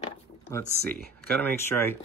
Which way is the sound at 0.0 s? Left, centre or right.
Centre.